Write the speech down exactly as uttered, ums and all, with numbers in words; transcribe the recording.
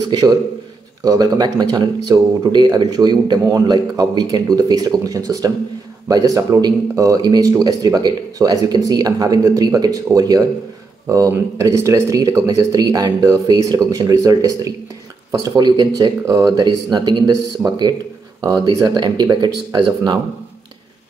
Kishore. Uh, welcome back to my channel. So today I will show you demo on like how we can do the face recognition system by just uploading uh, image to S three bucket. So as you can see, I'm having the three buckets over here, um, register S three, recognize S three, and uh, face recognition result S three. First of all, you can check uh, there is nothing in this bucket. Uh, these are the empty buckets as of now.